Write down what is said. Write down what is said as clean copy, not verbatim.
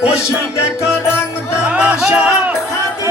বসে দেখো রং তামাশা।